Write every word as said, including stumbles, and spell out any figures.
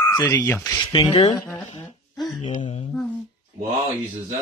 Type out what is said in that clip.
Is it a yummy finger? Yeah. Wow, he says.